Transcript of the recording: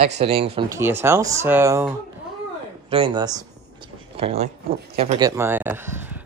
Exiting from Tia's house, so doing this, apparently. Oh, can't forget my.